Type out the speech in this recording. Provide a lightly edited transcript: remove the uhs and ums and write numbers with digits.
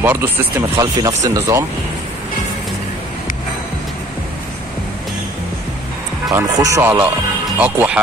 برضو ال system الخلفي نفس النظام. هنخش على أقوى حاجة.